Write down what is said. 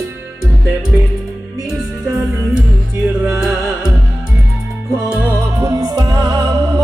แต่เป็นมิสจันจิรา ขอบคุณสาม